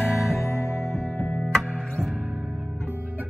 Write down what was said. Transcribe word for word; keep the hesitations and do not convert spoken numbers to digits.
(no speech)